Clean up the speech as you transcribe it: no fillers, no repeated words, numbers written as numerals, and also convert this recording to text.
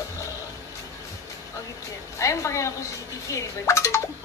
Oh gitu ya. Ayo pakai aku CCTV di baju.